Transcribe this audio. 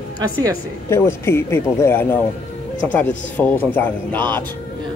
I see, I see. There was people there, I know. Sometimes it's full, sometimes it's not. Yeah.